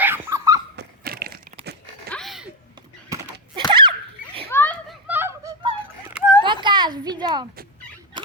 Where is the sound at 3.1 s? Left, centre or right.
Centre.